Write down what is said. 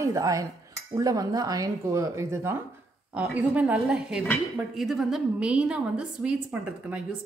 இது அயன் உள்ளே வந்து அயன் இதுதான். இதுவுமே நல்ல ஹெவி. பட் இது வந்து மெயினாக வந்து ஸ்வீட்ஸ் பண்ணுறதுக்கு நான் யூஸ்.